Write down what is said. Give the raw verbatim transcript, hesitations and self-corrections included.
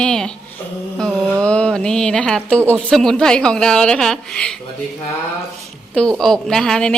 โอ้นี่นะคะ ตู้อบสมุนไพรของเรานะคะ สวัสดีครับ ตู้อบนะคะใน